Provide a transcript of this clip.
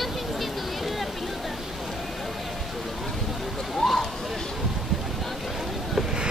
Que tuviera la pelota.